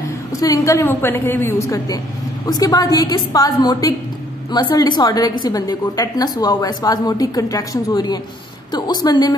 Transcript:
उसमें wrinkle remove करने के लिए भी यूज़ करते हैं। उसके बाद ये कि spasmodic muscle disorder है, किसी बंदे को टेटनस हुआ हुआ है, स्पाज्मोटिक कंट्रैक्शंस हो रही हैं, तो उस बंदे में।